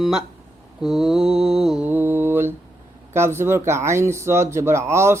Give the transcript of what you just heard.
মাকুল। Calf জবর কা, আইন সদ জবর।